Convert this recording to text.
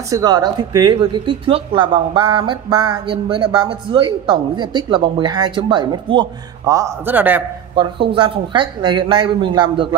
HCG đang thiết kế với cái kích thước là bằng 3m3 nhân với lại 3,5 m, tổng diện tích là bằng 12.7 m2. Đó, rất là đẹp. Còn không gian phòng khách là hiện nay bên mình làm được là.